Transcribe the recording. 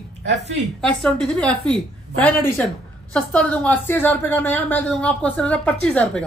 FE। S73 FE fan edition, सस्ता दे दूंगा 80,000 रुपए का नया, मैं दे दूंगा आपको सिर्फ 25,000 रुपए का।